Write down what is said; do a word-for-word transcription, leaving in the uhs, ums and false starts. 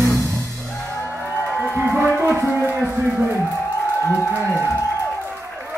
Thank you very much for the S T V. Okay.